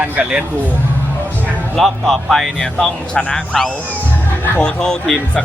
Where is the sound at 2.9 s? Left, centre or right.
Centre.